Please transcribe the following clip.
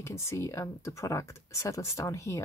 You can see the product settles down here.